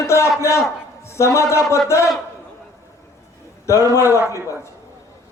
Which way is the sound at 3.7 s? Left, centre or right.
Left.